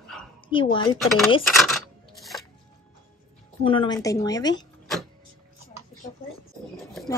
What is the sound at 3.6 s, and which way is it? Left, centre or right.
Speech, centre.